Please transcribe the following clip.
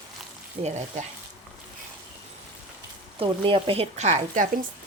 นี่อะไรจ้ะ สูตรนี้เอาไปเฮ็ดขายจ้ะเป็น